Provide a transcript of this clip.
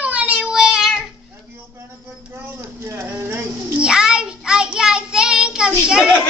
Anywhere. Have you been a good girl this year, Haley? Yeah, I think I'm sure.